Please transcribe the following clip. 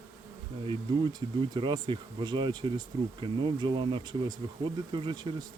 Йдуть, йдуть, раз їх вважають через трубки. Но бджола навчилась виходити вже через.